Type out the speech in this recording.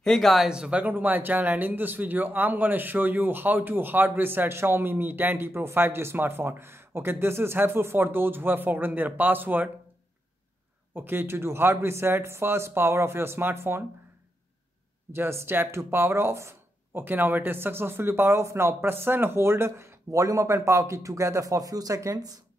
Hey guys, welcome to my channel, and in this video I'm gonna show you how to hard reset Xiaomi Mi 10T Pro 5G smartphone. Okay, this is helpful for those who have forgotten their password. Okay, to do hard reset, first power off your smartphone. Just tap to power off. Okay, now it is successfully power off. Now press and hold volume up and power key together for a few seconds.